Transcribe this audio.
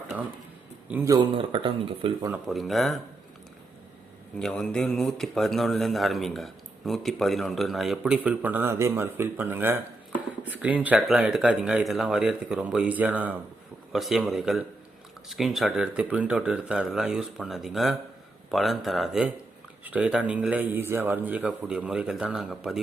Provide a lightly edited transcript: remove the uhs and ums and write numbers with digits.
கட்டம். இங்கே இன்னொரு கட்டம் நீங்கள் ஃபில் பண்ண போகிறீங்க. இங்கே வந்து 111லேருந்து ஆரம்பிங்க. 111 நான் எப்படி ஃபில் பண்ணுறேனோ அதே மாதிரி ஃபில் பண்ணுங்கள். ஸ்க்ரீன்ஷாட்லாம் எடுக்காதீங்க. இதெல்லாம் வரைகிறதுக்கு ரொம்ப ஈஸியான வசிய முறைகள். ஸ்க்ரீன்ஷாட் எடுத்து பிரிண்ட் அவுட் எடுத்து அதெல்லாம் யூஸ் பண்ணாதீங்க, பலன் தராது. ஸ்ட்ரெயிட்டாக நீங்களே ஈஸியாக வரைஞ்சிக்கக்கூடிய முறைகள் தான் நாங்கள் பதிவு.